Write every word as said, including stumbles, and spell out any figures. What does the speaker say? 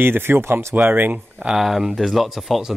The fuel pump's wearing, um, there's lots of faults on.